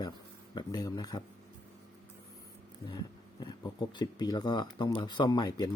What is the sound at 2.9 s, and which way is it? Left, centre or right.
Speech, centre.